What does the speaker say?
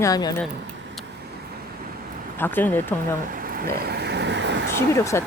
왜냐하면은 박정희 대통령 11억.